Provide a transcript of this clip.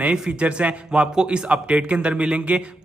नए फीचर्स हैं वो आपको इस अपडेट के अंदर मिलेंगे।